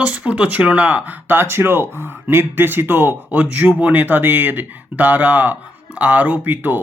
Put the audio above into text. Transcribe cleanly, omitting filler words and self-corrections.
স্বতঃস্ফূর্ত ছিল না, তা ছিল নির্দেশিত ও যুব নেতাদের দ্বারা আরোপিত।